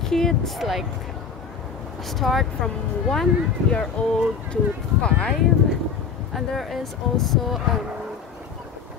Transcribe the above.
Kids, like start from 1 year old to 5, and there is also